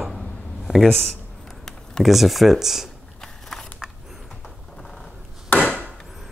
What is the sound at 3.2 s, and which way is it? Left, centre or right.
Biting, centre.